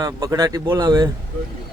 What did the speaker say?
બગડાટી બોલાવે.